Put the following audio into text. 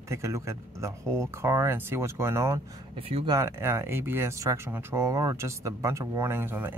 Take a look at the whole car and see what's going on. If you got ABS, traction control, or just a bunch of warnings on the